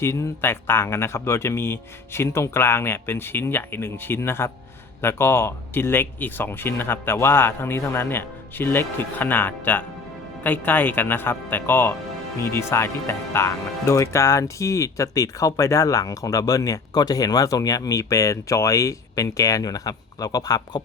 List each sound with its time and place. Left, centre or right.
0.0 s speech: left